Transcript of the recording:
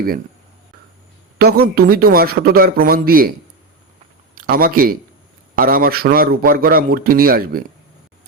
তখন তুমি তোমার সততার প্রমাণ দিয়ে আমাকে আর আমার সোনার রূপার গড়া মূর্তি নিয়ে আসবে।